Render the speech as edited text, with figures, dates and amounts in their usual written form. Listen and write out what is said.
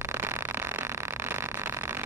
(no speech)